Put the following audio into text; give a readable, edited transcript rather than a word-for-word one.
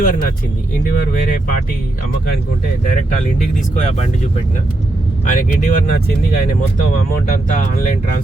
Endeavour నచ్చింది. Endeavour వేరే party అమ్మకానికి ఉంటే డైరెక్ట్ వాళ్ళ ఇంటికి తీసుకొని ఆ బండి చూపెట్టిన. ఆయనకి ఇండివర్ నచ్చింది. ఆయన మొత్తం అమౌంట్ అంతా ఆన్లైన్.